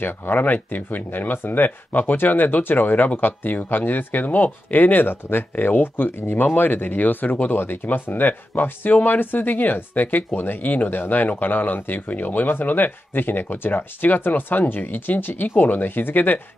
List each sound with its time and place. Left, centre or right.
0.0 s speech: left